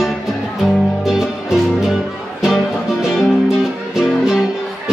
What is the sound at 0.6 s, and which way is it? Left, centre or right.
Music, centre.